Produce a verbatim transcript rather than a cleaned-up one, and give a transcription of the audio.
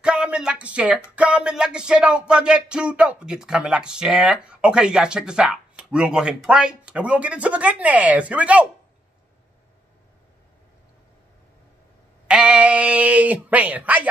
Comment, like, and share. Comment, like, and share. Don't forget to, don't forget to comment, like, and share. Okay, you guys, check this out. We're gonna go ahead and pray, and we're gonna get into the goodness. Here we go. Amen. How y'all?